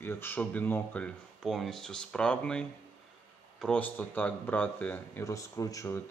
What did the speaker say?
Якщо бінокль повністю справний, просто так брати і розкручувати.